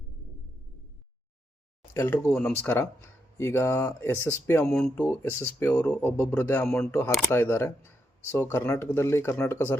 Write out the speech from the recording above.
ಎಲ್ರಿಗೂ ನಮಸ್ಕಾರ. ಈಗ SSP amount, SSP ಅವರು ಒಬ್ಬೊಬ್ಬರದ್ದೇ ಅಮೌಂಟು ಹಾಕ್ತಾ ಇದ್ದಾರೆ. ಸೊ ಕರ್ನಾಟಕದಲ್ಲಿ ಕರ್ನಾಟಕ.